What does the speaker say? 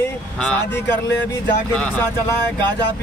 हाँ। शादी कर ले अभी जाके, रिक्शा चलाए, गांजा।